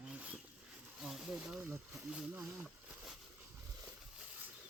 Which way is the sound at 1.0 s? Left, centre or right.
Centre.